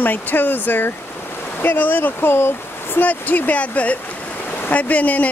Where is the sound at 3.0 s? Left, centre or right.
Left.